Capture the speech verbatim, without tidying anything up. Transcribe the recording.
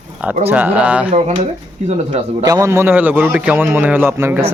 আচ্ছা, আহ, কি জন্য ধরে আছে? কেমন মনে হলো গরুটি, কেমন মনে হলো আপনার কাছে?